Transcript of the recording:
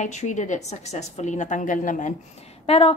I treated it successfully, natanggal naman. Pero,